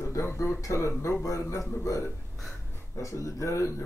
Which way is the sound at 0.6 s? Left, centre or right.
Left.